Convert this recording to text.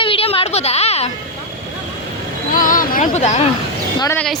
Video ಮಾಡ್ಬೋದಾ? ಮಾಡ್ಬೋದಾ? ನೋಡೋಣ ಗೈಸ್.